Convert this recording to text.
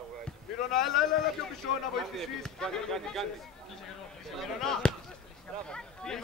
Μύρωνα, έλα, έλα, έλα πιο πίσω να βοηθήσεις. Κάντε, κάντε, κάντε.